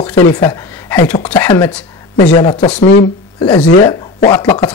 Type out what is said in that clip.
مختلفة، حيث اقتحمت مجال التصميم الأزياء وأطلقت.